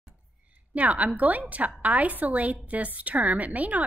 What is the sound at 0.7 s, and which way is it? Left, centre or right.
Speech, right.